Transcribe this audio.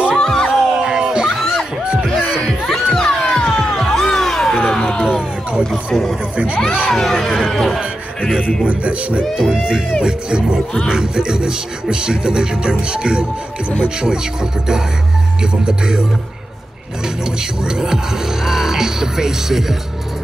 Get up my blood, I call you forward, avenge my soul, I get a book. And everyone that slept on thee, wake them up, remain the illest, receive the legendary skill. Give them a choice, crump or die, give them the pill. Now you know it's real. Activation.